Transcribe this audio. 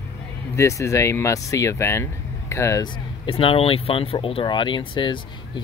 This is a must-see event because it's not only fun for older audiences, you